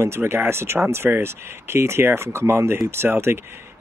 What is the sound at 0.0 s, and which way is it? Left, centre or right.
A man's voice, right.